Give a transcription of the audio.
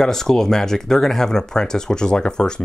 Got a school of magic, they're going to have an apprentice, which is like a first